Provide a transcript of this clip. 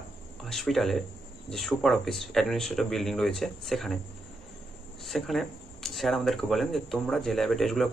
হসপিটালের যে super office administrative building রয়েছে সেখানে। সেখানে স্যার আমাদেরকে বলেন যে তোমরা যে ল্যাবের টেস্টগুলো